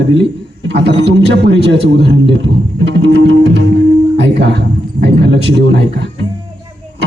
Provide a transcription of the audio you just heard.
दिली. आता तुमच्या परिचयाचं उदाहरण देतो. ऐका ऐका, लक्ष देऊन ऐका.